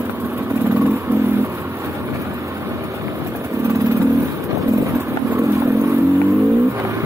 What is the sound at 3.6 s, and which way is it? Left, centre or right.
Vehicle, right.